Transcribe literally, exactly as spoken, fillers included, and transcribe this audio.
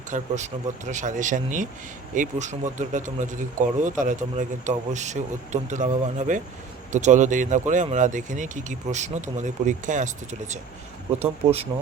পরীক্ষার প্রশ্নপত্র সাজেশান নিয়ে। এই প্রশ্নপত্রটা তোমরা যদি করো, তাহলে তোমরা কিন্তু অবশ্যই অত্যন্ত লাভবান হবে। তো চলো, দেরি না করে আমরা দেখে নিই কী কী প্রশ্ন তোমাদের পরীক্ষায় আসতে চলেছে। প্রথম প্রশ্ন।